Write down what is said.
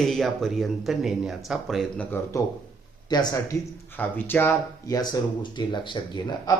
ध्येयापर्यंत नेण्याचा प्रयत्न करतो. त्यासाठीच हा विचार, या सर्व गोष्टी लक्षात घेणं.